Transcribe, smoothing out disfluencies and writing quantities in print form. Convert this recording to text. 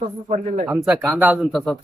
तसंच पडलेला आहे. आमचा कांदा अजून तसाच.